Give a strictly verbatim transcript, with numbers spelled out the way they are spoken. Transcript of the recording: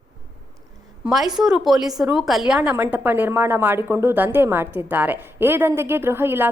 ಮೈಸೂರು ಪೊಲೀಸರು ಕಲ್ಯಾಣ ಮಂಟಪ ನಿರ್ಮಾಣ ಮಾಡಿಕೊಂಡು ದಂಧೆ ಮಾಡ್ತಿದ್ದಾರೆ. ಈ ದಂಧೆಗೆ ಗೃಹ ಇಲಾಖೆ.